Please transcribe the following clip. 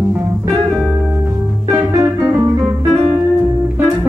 (no speech)